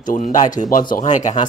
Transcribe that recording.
จุนได้ถือบอลส่งให้กับฮา